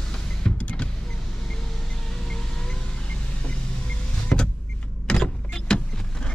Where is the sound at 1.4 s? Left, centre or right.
Centre; by 3.6 s left.